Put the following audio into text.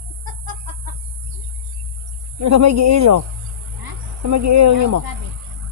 Ano may giilo? Ha? Sa may giilo niyo mo? Gabi.